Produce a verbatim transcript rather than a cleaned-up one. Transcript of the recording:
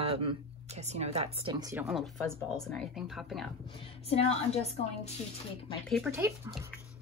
Um, because, you know, that stinks. You don't want little fuzz balls and anything popping up. So now I'm just going to take my paper tape.